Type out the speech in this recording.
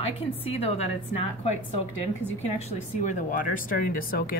I can see though that it's not quite soaked in because you can actually see where the water's starting to soak in.